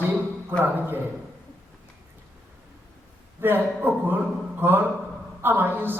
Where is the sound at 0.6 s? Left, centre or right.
Right.